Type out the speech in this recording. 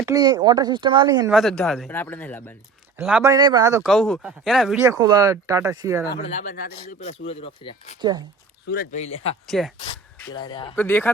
એટલી water system આલી છે ને, વાત જ જવા દે. પણ આપણે નહીં લાવવાની. લાબાની નહીં, પણ આ તો કહું છું, એના વિડીયો ખૂબ આવે ટાટા સિયારા. આપણે લાવવાની ના પેલા સુરજ રોક્સ રહ્યા. છે. સુરજ ભાઈ લ્યા. છે. પેલા રહ્યા. તો દેખા.